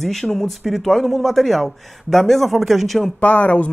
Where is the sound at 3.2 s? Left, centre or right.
Left.